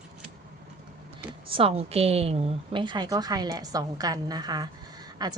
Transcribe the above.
ส่องเก่ง ไม่ใครก็ใครแหละส่องกันนะคะ อาจจะ